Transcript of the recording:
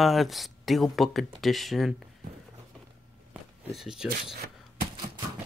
Steelbook Edition. This is just